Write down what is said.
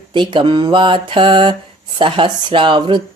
वाथ सहस्रावृत्तिकं।